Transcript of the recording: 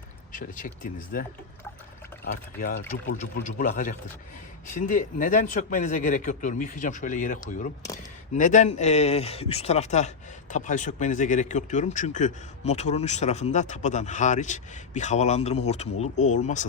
Şöyle çektiğinizde artık yağ cupul cupul cupul akacaktır. Şimdi neden sökmenize gerek yok diyorum. Yıkayacağım, şöyle yere koyuyorum. Neden üst tarafta tapayı sökmenize gerek yok diyorum. Çünkü motorun üst tarafında tapadan hariç bir havalandırma hortumu olur. O olmazsa